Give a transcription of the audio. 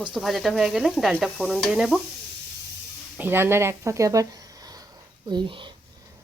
পোস্ত ভাজাটা হয়ে গেলে ডালটা ফোড়ন দিয়ে নেব। এই রান্নার এক ফাঁকে আবার ওই।